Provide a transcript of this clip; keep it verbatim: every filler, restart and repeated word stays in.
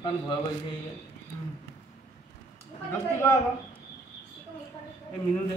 ইমান ভয় কৰিছে। দহ টকা আকৌ। এই মিনু।